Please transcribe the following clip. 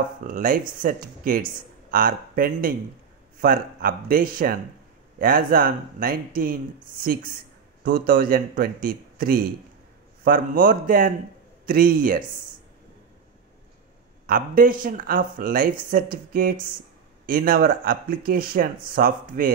Of life certificates are pending for updation as on 19/6/2023 for more than 3 years. Updation of life certificates in our application software.